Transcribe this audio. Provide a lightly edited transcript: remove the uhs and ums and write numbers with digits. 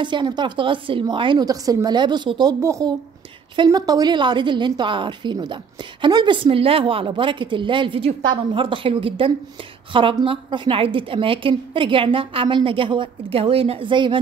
يعني بتعرف تغسل مواعين وتغسل ملابس وتطبخ الفيلم الطويل العريض اللي انتوا عارفينه ده. هنقول بسم الله وعلى بركة الله. الفيديو بتاعنا النهارده حلو جدا. خرجنا رحنا عدة أماكن، رجعنا عملنا قهوة، اتقهوينا زي ما.